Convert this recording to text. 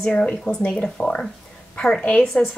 0 equals negative 4. Part A says